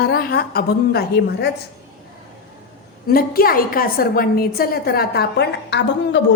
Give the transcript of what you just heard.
हा अभंग आहे महाराज, नक्की ऐका सर्वांनी. चला तर आता आपण अभंग.